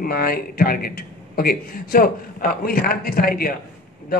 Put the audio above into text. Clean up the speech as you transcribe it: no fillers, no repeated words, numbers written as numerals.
My target. Okay, so we have this idea. The